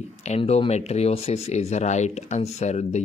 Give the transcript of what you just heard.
Endometriosis is the right answer. The